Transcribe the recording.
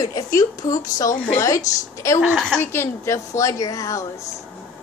If you poop so much, it will freaking flood your house.